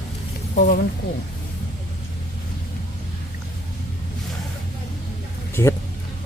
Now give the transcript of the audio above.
เพราะว่ามันกุ้ง 7